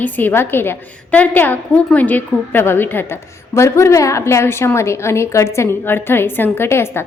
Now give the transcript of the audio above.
सेवा केल्या तर त्या खूप म्हणजे खूप प्रभावी ठरतात. भरपूर वेळा आपल्या आयुष्यामध्ये अनेक अडचणी, अडथळे, संकटे असतात.